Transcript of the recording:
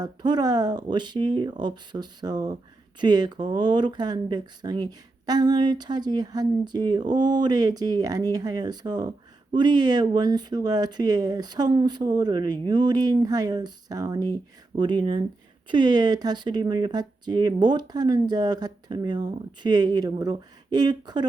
돌아오시옵소서. 주의 거룩한 백성이 땅을 차지한 지 오래지 아니하여서 우리의 원수가 주의 성소를 유린하였사오니 우리는 주의 다스림을 받지 못하는 자 같으며 주의 이름으로 일컬어.